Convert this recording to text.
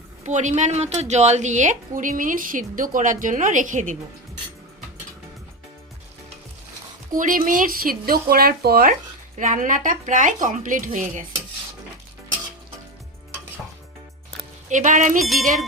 পরিমাণ মতো জল দিয়ে 20 মিনিট সিদ্ধ করার জন্য রেখে দেব। 20 মিনিট সিদ্ধ করার পর রান্নাটা প্রায় কমপ্লিট হয়ে গেছে। এবার আমি জিরের